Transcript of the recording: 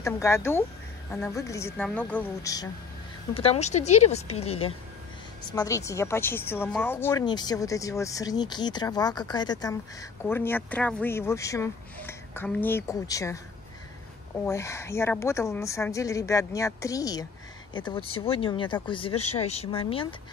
Этом году она выглядит намного лучше. Ну, потому что дерево спилили. Смотрите, я почистила мало корни, все вот эти вот сорняки, трава какая-то там, корни от травы. В общем, камней куча. Ой, я работала, на самом деле, ребят, дня 3. Это вот сегодня у меня такой завершающий момент.